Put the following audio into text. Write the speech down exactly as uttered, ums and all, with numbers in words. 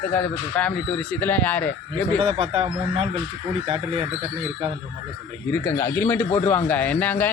Family tourist இதெல்லாம் யார்? எப்படி சொல்றதை பார்த்தா மூணு நாள் கழிச்சு கூலி தேட்டர்லேயே எந்த தேட்டர்லையும் இருக்காதுன்ற மாதிரி சொல்றீங்க. இருக்குங்க, அக்ரிமெண்ட் போட்டுருவாங்க. என்னங்க?